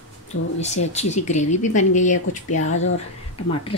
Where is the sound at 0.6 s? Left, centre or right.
Centre.